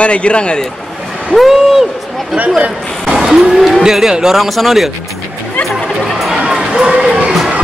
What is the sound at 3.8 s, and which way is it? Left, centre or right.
Speech, centre.